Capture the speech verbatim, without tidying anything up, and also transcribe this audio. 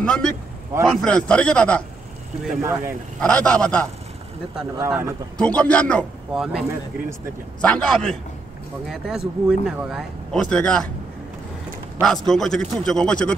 Economic Conference tarikit ata? Tiptem ak agenge. Arawetab ata? Niton nebo taman. Tun komi ano? Bomet. Bomet Green Stadium. Saa ngapi? Kong'eten subui ine kokaech. Oste gaa. Bas, kongoi chekitupche, kongoi.